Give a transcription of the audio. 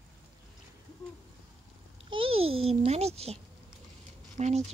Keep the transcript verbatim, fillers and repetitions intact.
Hey, mannetje. Mannetje.